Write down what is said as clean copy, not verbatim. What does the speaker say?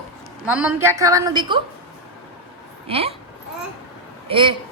મમ્મમ ક્યાં ખાવાનું દીકુ? હે એ.